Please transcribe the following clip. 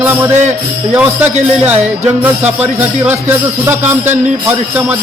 जंगलामध्ये व्यवस्था केलेली आहे. जंगल सफारीसाठी रस्त्याचं सुद्धा काम त्यांनी फॉरेस्टच्या माध्यमातून.